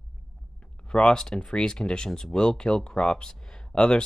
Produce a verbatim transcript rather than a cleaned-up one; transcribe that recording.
Frost and freeze conditions will kill crops. Other